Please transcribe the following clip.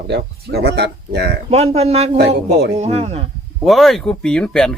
เดี๋ยวเรามาตัดหญ้า บอนเพิ่นมักหกบ่ปูเฮาน่ะ โอ้ยกูปีมันเปลี่ยน